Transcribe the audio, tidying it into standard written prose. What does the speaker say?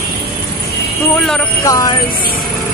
A whole lot of cars.